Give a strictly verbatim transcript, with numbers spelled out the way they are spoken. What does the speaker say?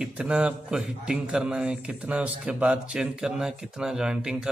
कितना आपको हीटिंग करना है, कितना उसके बाद चेंज करना है, कितना जॉइंटिंग करना।